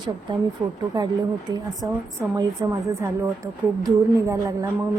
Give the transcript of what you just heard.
शकता, मी फोटो काढले होते. असं समईचं माझं झालं होतं. खूप धूर निघायला लागला. मग.